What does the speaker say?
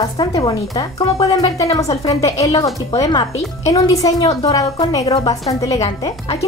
Bastante bonita. Como pueden ver, tenemos al frente el logotipo de Mappy en un diseño dorado con negro bastante elegante. Aquí